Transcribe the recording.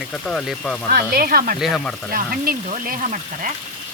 ಅಥವಾ ಲೇಪ ಮಾಡ್ತಾರೆ? ಲೇಹ ಮಾಡ್ತಾರೆ. ಲೇಹ ಮಾಡ್ತಾರೆ. ಹಣ್ಣಿಂದು ಲೇಹ ಮಾಡ್ತಾರೆ.